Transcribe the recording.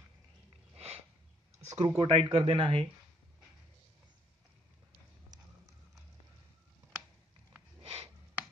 Screw को tight कर देना है।